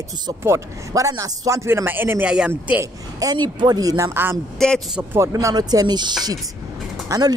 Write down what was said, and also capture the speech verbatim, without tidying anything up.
To support. Whether na Swampy na my enemy, I am there. Anybody, now I'm there to support. No man no tell me shit. I no.